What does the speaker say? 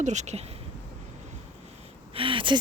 Подружки. Це.